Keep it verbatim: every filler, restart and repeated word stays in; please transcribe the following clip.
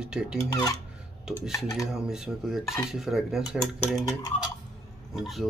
Irritating है, तो इसलिए हम इसमें कोई अच्छी सी फ्रेगरेंस ऐड करेंगे जो।